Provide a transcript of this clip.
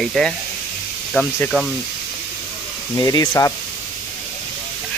है कम से कम मेरी साथ।